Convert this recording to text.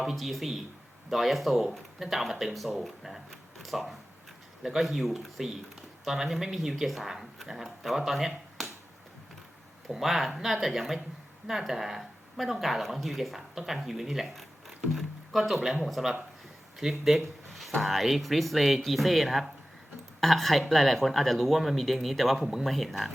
PG 4ดอยโซน่าจะเอามาเติม soul นะ2แล้วก็ฮิว4ตอนนั้นยังไม่มีฮิวเกรด3นะครับ แต่ว่าตอนเนี้ย ผมว่าน่าจะยังไม่น่าจะไม่ต้องการหรอกมั้งฮิวเกรด3ต้องการฮิวนี่แหละ ก็จบแล้วผมสำหรับคลิป deck สายฟริสเลกีเซ่นะครับ อ่ะใครหลาย ๆ คนอาจจะรู้ว่ามันมี deck นี้แต่ว่าผมเพิ่งมาเห็นนะ